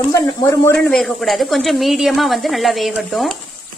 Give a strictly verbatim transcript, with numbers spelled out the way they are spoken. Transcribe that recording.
ரொம்ப மொறு மொறுன்னு வேகக்கூடாது, கொஞ்சம் மீடியமா வந்து நல்லா வேகட்டும்.